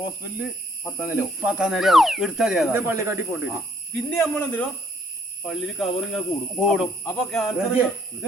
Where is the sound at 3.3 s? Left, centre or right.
Centre.